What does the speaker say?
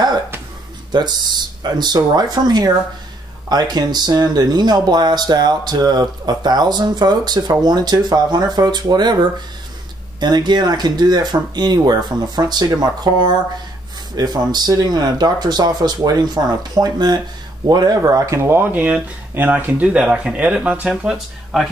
Have it. And so right from here, I can send an email blast out to 1,000 folks if I wanted to, 500 folks, whatever. And again, I can do that from anywhere, from the front seat of my car, if I'm sitting in a doctor's office waiting for an appointment, whatever, I can log in and I can do that. I can edit my templates.